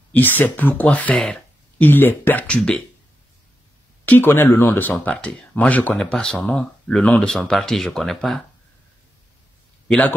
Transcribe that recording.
Il sait plus quoi faire. Il est perturbé. Qui connaît le nom de son parti? Moi, je ne connais pas son nom. Le nom de son parti, je ne connais pas. Il a